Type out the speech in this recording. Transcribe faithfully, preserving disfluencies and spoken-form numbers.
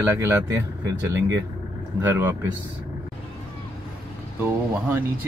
चला के लाते हैं, फिर चलेंगे घर वापस। तो वहाँ नीचे।